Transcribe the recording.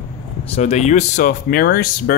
So the use of mirrors,